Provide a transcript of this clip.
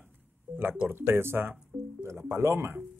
la corteza de la paloma.